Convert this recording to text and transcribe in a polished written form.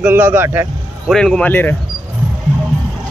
गंगा घाट है और इनको घुमा ले रहे।